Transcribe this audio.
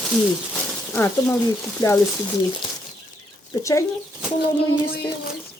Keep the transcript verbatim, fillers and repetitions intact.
І, а, то малі купляли собі печеню солону їсти.